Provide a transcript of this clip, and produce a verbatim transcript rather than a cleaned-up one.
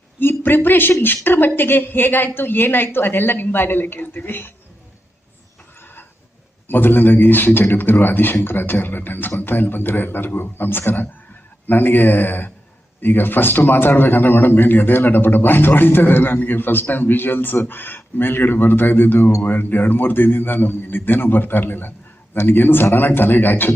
ಈ ಪ್ರಿಪ್ರೇಷನ್ ಇಷ್ಟರ ಮಟ್ಟಿಗೆ ಹೇಗಾಯ್ತು, ಏನಾಯ್ತು, ಅದೆಲ್ಲ ನಿಮ್ಮ ಬಾಯಲ್ಲೇ ಕೇಳ್ತೀವಿ. ಮೊದಲನೇದಾಗಿ ಶ್ರೀ ಜಗದ್ಗುರು ಆದಿಶಂಕರಾಚಾರ್ಯರ ನೆನೆಸ್ಕೊಂತ ಇಲ್ಲಿ ಬಂದಿರೋ ಎಲ್ಲರಿಗೂ ನಮಸ್ಕಾರ. ನನಗೆ ಈಗ ಫಸ್ಟ್ ಮಾತಾಡ್ಬೇಕಂದ್ರೆ ಮೇಡಮ್, ಏನು ಎದೆ ಎಲ್ಲ ಡಬ ಡಬ ಅಂತ ಹೊಡಿತದೆ ನನಗೆ. First time visuals ಮೇಲ್ಗಡೆ ಬರ್ತಾ ಇದ್ದಿದ್ದು. ಎರಡು ಮೂರು ದಿನದಿಂದ ನಮ್ಗೆ ನಿದ್ದೆನೂ ಬರ್ತಾ ಇರಲಿಲ್ಲ. ನನಗೇನು ಸಡನ್ ಆಗಿ ತಲೆಗೆ ಆ್ಯಕ್ಚುಲಿ.